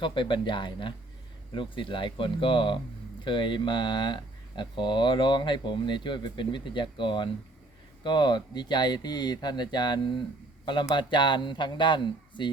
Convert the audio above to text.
เข้าไปบรรยายนะ ลูกศิษย์หลายคนก็เคยมาขอร้องให้ผมเนี่ยช่วยไปเป็นวิทยากร ก็ดีใจที่ท่านอาจารย์ปรมาจารย์ทางด้านสี